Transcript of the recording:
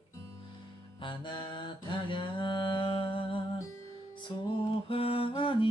あなたがソファに。